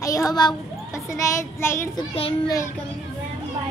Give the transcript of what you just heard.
I hope आपको पसंद आए। Like and subscribe, welcome, bye.